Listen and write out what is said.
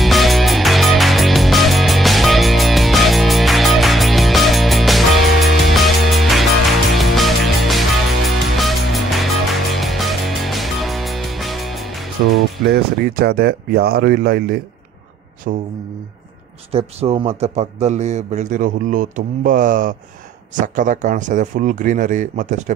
So place reach ಆದೆ, ಯಾರೂ ಇಲ್ಲ ಇಲ್ಲಿ. ಸೊ ಸ್ಟೆಪ್ಸು ಮತ್ತು ಪಕ್ಕದಲ್ಲಿ ಬೆಳೆದಿರೋ ಹುಲ್ಲು ತುಂಬ ಸಕ್ಕತ್ತಾಗಿ ಕಾಣಿಸ್ತಾ ಇದೆ, ಫುಲ್ ಗ್ರೀನರಿ ಮತ್ತು ಸ್ಟೆಪ್.